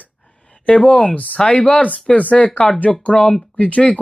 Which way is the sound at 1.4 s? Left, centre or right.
Left.